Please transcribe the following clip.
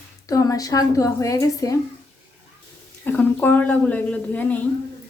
তো আমার শাক ধোয়া হয়ে গেছে, এখন করলাগুলো এগুলো ধুয়ে নেই।